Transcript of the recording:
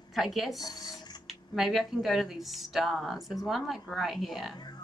I guess maybe I can go to these stars. There's one like right here.